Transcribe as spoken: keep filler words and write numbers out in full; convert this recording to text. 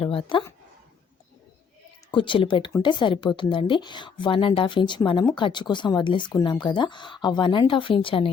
తర్వాత కుచ్చులు పెట్టుకుంటే సరిపోతుందండి. One and half inch మనము ఖర్చు కోసం వదిలేసుకున్నాం కదా, ఆ one and half inch అనేది.